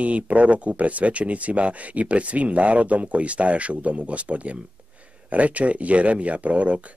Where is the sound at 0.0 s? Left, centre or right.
Right.